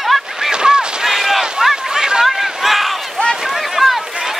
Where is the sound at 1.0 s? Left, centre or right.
Centre.